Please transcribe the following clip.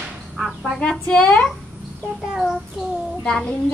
আপা গাছে ডালিম।